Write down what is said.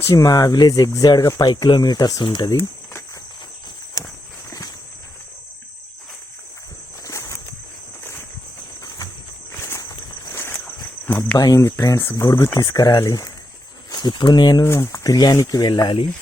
మా విలేజ్ ఎగ్జాక్ట్గా 5 కిలోమీటర్స్ ఉంటుంది. మబ్బాయింది ఫ్రెండ్స్, గొడుగు తీసుకురాలి. ఇప్పుడు నేను తిరియానికి వెళ్ళాలి.